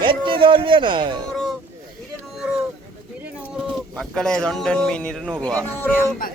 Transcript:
வெற்றி தோல்வி என்ன? மக்களே, தொண்டன் மீன் 200 ரூபா.